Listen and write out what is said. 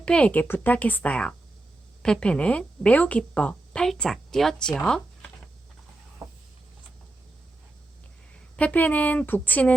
페페에게 부탁했어요. 페페는 매우 기뻐 팔짝 뛰었지요. 페페는 북치는